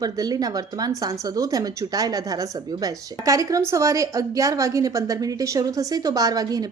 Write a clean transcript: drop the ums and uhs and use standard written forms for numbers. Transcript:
પર દિલ્હીના વર્તમાન સાંસદો તેમજ ચૂંટાયેલા ધારાસભ્યો બેસશે. આ કાર્યક્રમ સવારે 11:15 શરૂ થશે તો 12 વાગીને